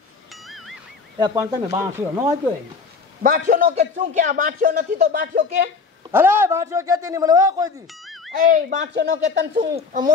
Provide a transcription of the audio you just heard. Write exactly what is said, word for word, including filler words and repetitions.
એ પણ તમે બાંઠિયો ન વાંચ્યો એને. બાઠિયો નો કે શું કે આ બાઠિયો નથી તો બાઠિયો કે? અરે બાઠિયો કેતી નહીં મને હો કોઈ દી. એ બાઠિયો નો કે તને શું?